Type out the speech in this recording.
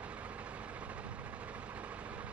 (no speech)